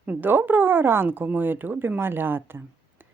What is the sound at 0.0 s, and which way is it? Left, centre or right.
Speech, right.